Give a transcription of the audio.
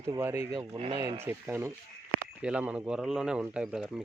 వారీగా ఉన్నాయని చెప్పాను. ఇలా మన గొర్రెల్లోనే ఉంటాయి బ్రదర్.